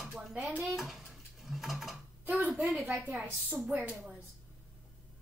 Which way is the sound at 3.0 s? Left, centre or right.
Centre.